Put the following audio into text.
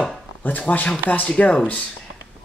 Let's watch how fast it goes.